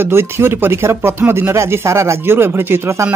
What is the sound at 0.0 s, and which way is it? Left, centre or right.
Speech, right.